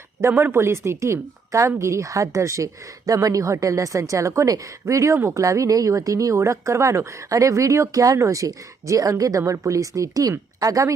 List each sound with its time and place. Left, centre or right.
0.2 s a woman's voice: right